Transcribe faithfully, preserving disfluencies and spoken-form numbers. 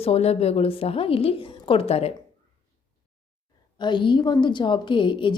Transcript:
ಸೌಲಭ್ಯಗಳು ಸಹ ಇಲ್ಲಿ ಕೊಡ್ತಾರೆ. ಈ ಒಂದು ಜಾಬ್ಗೆ.